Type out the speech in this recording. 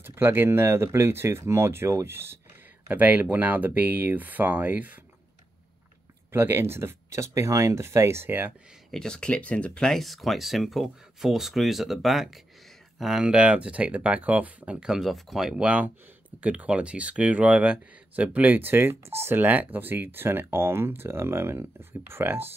To plug in the Bluetooth module, which is available now, the BU5. Plug it into the just behind the face here. It just clips into place, quite simple. Four screws at the back, and to take the back off, and it comes off quite well. Good quality screwdriver. So Bluetooth, select, obviously you turn it on to at the moment if we press.